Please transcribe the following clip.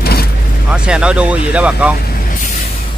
Đó, xe nối đuôi gì đó bà con.